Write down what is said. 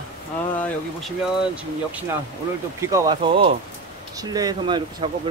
아, 여기 보시면 지금 역시나 오늘도 비가 와서 실내에서만 이렇게 작업을.